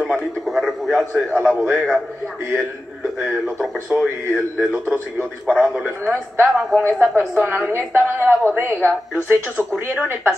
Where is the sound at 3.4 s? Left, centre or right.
Centre.